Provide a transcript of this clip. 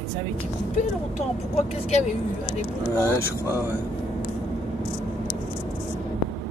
Ça avait été coupé longtemps. Pourquoi? Qu'est-ce qu'il y avait eu? Un éboulement? Ouais, je crois, ouais.